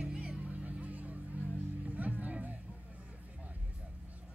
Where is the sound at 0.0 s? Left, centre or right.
Right.